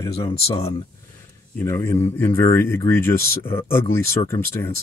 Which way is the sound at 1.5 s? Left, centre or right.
Centre.